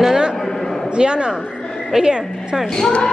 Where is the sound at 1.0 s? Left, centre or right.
Right.